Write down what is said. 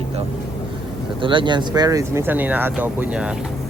Ito. So tulad niyan, spare ribs, minsan ina-adobo niya.